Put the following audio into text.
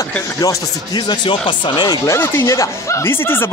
Još što si ti, znači, opasan, ej, gledaj ti njega, nisi ti.